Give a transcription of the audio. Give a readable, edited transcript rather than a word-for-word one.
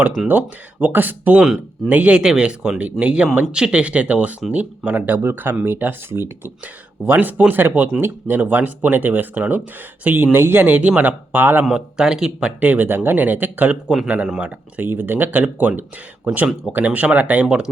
పడుతుందో ఒక స్పూన్ నెయ్యి అయితే వేసుకోండి. నెయ్యి మంచి టేస్ట్ అయితే వస్తుంది మన డబుల్ కా మీఠా స్వీట్కి. 1 స్పూన్ సరిపోతుంది. నేను 1 స్పూన్ అయితే వేసుకున్నాను. సో ఈ నెయ్యి అనేది మన పాల మొత్తానికి పట్టే విధంగా నేనైతే కలుపుకుంటున్నాను అనమాట. సో ఈ విధంగా కలుపుకోండి. కొంచెం ఒక నిమిషం అలా టైం పడుతుంది.